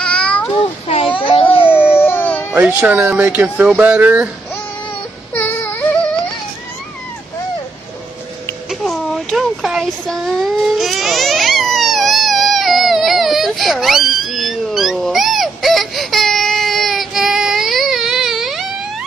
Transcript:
Don't cry, brother. Are you trying to make him feel better? Oh, don't cry, son. Oh, sister loves you.